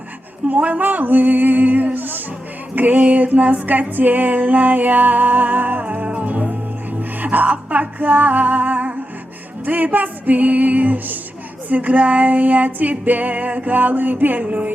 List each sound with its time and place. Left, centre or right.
0.4 s a sound: right
2.7 s music: right
9.6 s music: right